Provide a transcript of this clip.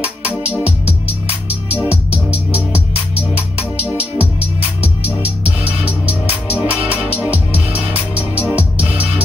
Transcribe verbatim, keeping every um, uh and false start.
(no speech)